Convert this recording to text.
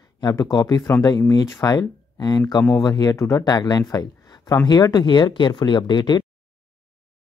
You have to copy from the image file and come over here to the tagline file. From here to here, carefully update it.